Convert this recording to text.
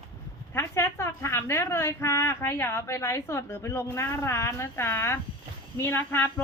ทักแชทสอบถามได้เลยค่ะ ใครอยากเอาไปไลฟ์สดหรือไปลงหน้าร้านนะจ๊ะ มีราคาโปร